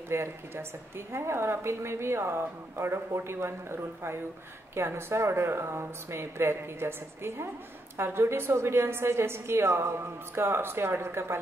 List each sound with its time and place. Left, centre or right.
0.1 s a woman's voice: right